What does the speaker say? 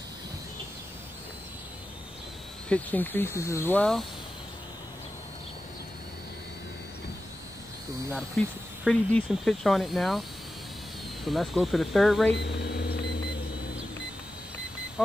Pitch increases as well. So we got a pretty decent pitch on it now. So let's go to the third rate.